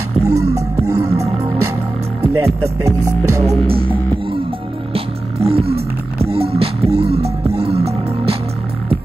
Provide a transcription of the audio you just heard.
Let the bass blow.